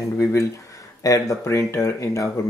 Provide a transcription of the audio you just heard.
And we will add the printer in our